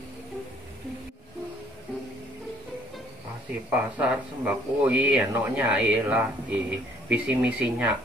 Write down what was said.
Pasti pasar sembako ino nyai laki. Visi misinya.